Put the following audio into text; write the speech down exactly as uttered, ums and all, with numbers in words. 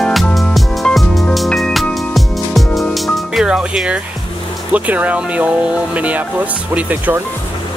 We are out here looking around the old Minneapolis. What do you think, Jordan?